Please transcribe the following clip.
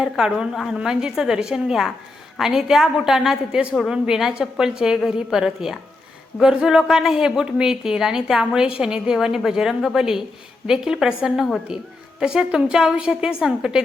काढून हनुमानजीचं दर्शन घ्या आणि त्या बुटांना तिथे सोडून बिना चप्पलचे घरी परत या. गरजू लोकांना हे बूट मिळतील आणि त्यामुळे शनिदेव आणि बजरंगबली देखील प्रसन्न होतील. तसेच तुमच्या आयुष्यातील संकटे.